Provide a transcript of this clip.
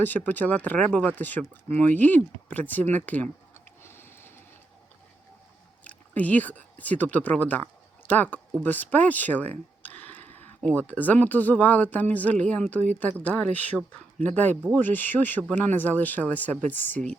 Ще почала требувати, щоб мої працівники їх, ці, тобто провода, так убезпечили, от, замотузували там ізоленту і так далі, щоб, не дай Боже, що, щоб вона не залишилася без світла.